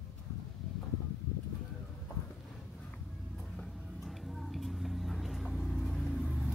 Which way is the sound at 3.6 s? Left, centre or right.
Centre.